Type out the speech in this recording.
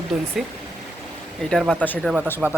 ইঞ্চি। এইটার বাতাস, এটার বাতাস।